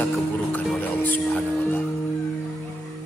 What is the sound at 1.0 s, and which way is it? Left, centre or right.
Music, left.